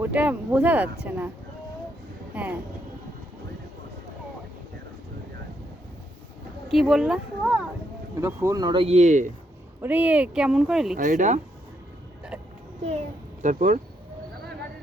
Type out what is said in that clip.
ওটা বোঝা যাচ্ছে না। হ্যাঁ, কি বললা? এটা ফোর না, ওটা ইয়ে। ওটা ইয়ে কেমন করে লিখছে? আর এটা? তারপর?